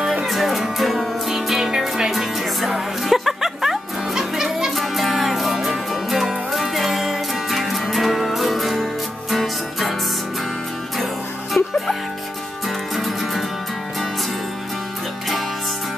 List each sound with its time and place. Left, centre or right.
0.3 s music: centre
11.6 s music: left
12.6 s music: centre